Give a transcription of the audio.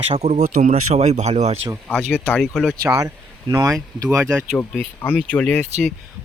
আশা করব তোমরা সবাই ভালো আছো। আজকের তারিখ হলো 4/9/2024। আমি চলে এসেছি।